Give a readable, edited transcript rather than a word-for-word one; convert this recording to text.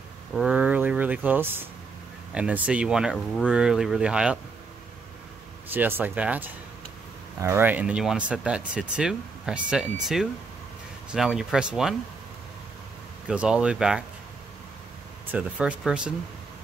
Really, really close. And then say you want it really, really high up. Just like that. All right, and then you want to set that to 2. Press set in 2. So now when you press 1, it goes all the way back to the first person.